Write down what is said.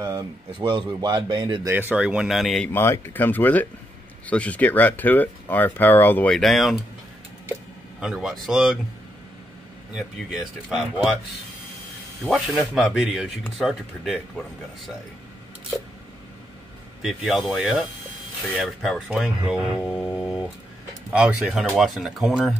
As well as we widebanded the SRA 198 mic that comes with it. So let's just get right to it. RF power all the way down. 100 watt slug. Yep, you guessed it, 5 watts. If you watch enough of my videos, you can start to predict what I'm going to say. 50 all the way up. So your average power swing. Go. Obviously 100 watts in the corner.